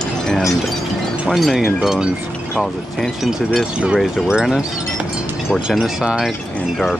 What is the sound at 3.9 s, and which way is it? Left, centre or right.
Speech, centre.